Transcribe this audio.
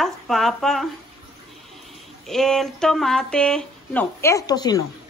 Las papas, el tomate, no, esto sí no.